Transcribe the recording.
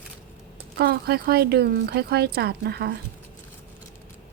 ก็ค่อยๆดึงค่อยๆจัดนะคะ